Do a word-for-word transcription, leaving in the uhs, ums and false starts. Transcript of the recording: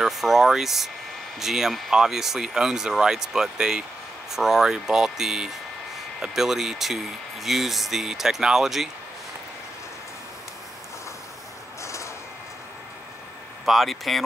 Their Ferraris. G M obviously owns the rights, but they Ferrari bought the ability to use the technology. Body panel.